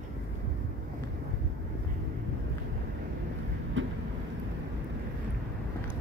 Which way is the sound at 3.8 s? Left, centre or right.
Right.